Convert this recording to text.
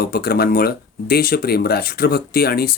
उपक्रमांमुळे देशप्रेम, राष्ट्रभक्ती आणि